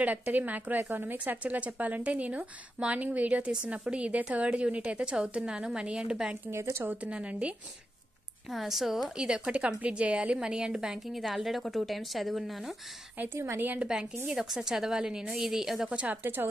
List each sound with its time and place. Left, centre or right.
0.0 s a woman's voice: right
6.5 s speech: right
6.8 s a woman's voice: right
7.1 s speech: centre
8.5 s speech: centre
9.1 s a woman's voice: centre
13.3 s speech: right
13.7 s a woman's voice: centre
15.9 s speech: centre
16.2 s a woman's voice: right